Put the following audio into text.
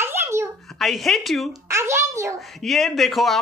I hate you. ये देखो।